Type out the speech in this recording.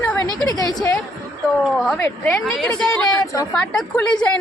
હવે નીકળી ગઈ છે, તો હવે ટ્રેન નીકળી ગઈ ને તો ફાટક ખુલી જાય.